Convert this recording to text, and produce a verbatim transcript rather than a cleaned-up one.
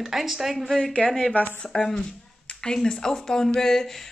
Einsteigen will, gerne was ähm, Eigenes aufbauen will.